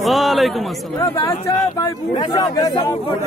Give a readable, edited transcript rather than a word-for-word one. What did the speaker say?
वालेकुम अस्सलाम।